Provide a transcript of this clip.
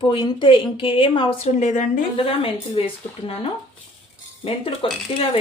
ఇంతే, ఇంకేం అవసరం లేదండి. ముందుగా మెంతులు వేసుకుంటున్నాను. మెంతులు కొద్దిగా.